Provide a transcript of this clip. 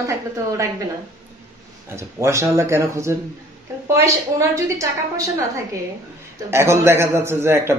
থাকলে তো রাখবে না। আচ্ছা, পয়সাওয়ালা কেন খোঁজেন? পয়সা, ওনার যদি টাকা পয়সা না থাকে তো এখন দেখা যাচ্ছে যে একটা।